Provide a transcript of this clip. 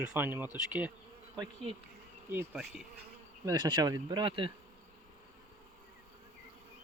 Файні маточки. Такі і такі. Ми лише почали відбирати.